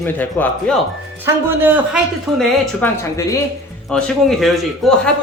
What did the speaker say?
될 것 같고요. 상부는 화이트 톤의 주방장들이 시공이 되어져 있고 하부.